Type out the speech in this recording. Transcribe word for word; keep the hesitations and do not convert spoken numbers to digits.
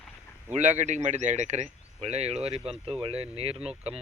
ಉಳ್ಳಾಗಡ್ಡಿಗೆ ಮಾಡಿದ್ದೆ ಎರಡು ಎಕರೆ, ಒಳ್ಳೆ ಇಳುವರಿ ಬಂತು, ಒಳ್ಳೆ ನೀರನ್ನು ಕಮ್ಮಿ.